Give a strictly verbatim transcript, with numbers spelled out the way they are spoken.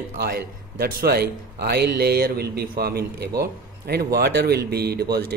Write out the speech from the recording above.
Oil. That's why oil layer will be forming above and water will be deposited.